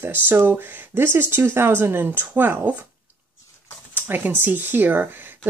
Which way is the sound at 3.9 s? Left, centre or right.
Right.